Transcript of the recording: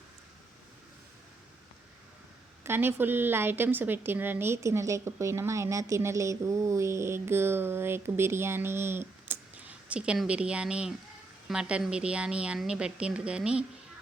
కానీ full items పెట్టిండ్రండి, తినలేకపోయినాము. అయినా తినలేదు. Egg biryani, chicken biryani, mutton biryani అన్నీ పెట్టిండ్రు కానీ.